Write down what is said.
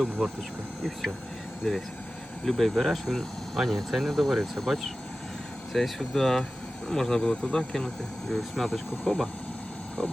Обгорточка. І все. Дивись. Любий береш, він. А ні, цей не доварився, бачиш? Цей сюди. Ну, можна було туди кинути. Дивись, смяточку хоба. Хоба.